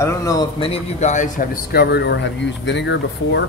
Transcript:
I don't know if many of you guys have discovered or have used vinegar before.